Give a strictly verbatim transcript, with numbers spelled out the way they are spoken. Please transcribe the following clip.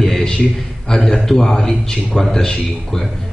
Dieci agli attuali cinquantacinque.